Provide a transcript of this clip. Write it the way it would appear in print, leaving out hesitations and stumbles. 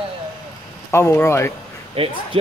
I'm alright. It's